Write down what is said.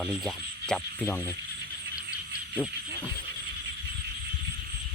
อนุญาตจับพี่น้องเลย อึ๊บ